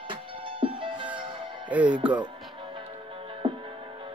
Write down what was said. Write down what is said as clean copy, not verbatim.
There you go.